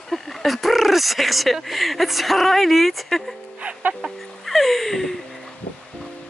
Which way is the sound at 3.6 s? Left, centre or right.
Right.